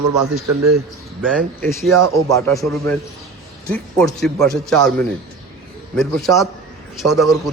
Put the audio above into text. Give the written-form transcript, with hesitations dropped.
বাস স্ট্যান্ডে bank Asia ও বাটা শোরুমের ঠিক পশ্চিম পাশে 4 মিনিট। মিরপুর 7 সওদাগর।